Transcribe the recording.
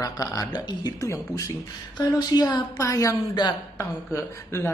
Neraka ada, itu yang pusing. Kalau siapa yang datang ke